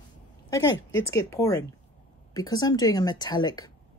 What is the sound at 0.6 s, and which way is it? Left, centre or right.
Speech, left.